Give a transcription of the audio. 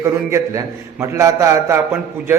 करून घेतल्या. म्हटलं आता आता आपण पूजा.